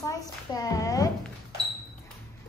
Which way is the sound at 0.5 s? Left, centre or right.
Centre.